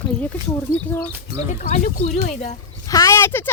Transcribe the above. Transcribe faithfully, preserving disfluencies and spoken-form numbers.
കയ്യൊക്കെ ചൊറിഞ്ഞിട്ടോ. കാല് കുരു ഇതാ. ഹായ് അച്ഛ.